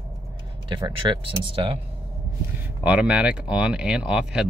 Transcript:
Different trips and stuff. Automatic on and off headlights.